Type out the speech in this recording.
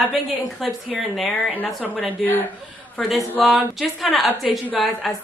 I've been getting clips here and there, and that's what I'm gonna do for this vlog. Just kind of update you guys as